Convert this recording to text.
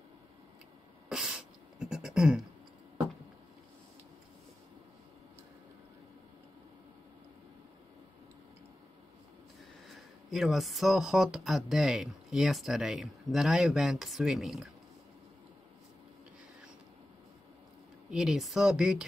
It was so hot a day yesterday that I went swimming. It is so beautiful.